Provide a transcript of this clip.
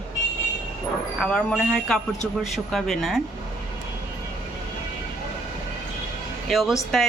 আমার মনে হয় কাপড় চোপড় শুকাবে না। এ অবস্থায়।